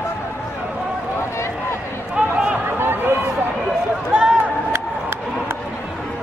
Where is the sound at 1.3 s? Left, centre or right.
Left.